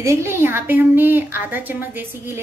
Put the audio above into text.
देख लें, यहाँ पे हमने आधा चम्मच देसी घी ले।